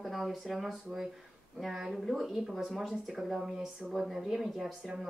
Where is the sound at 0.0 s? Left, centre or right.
Centre.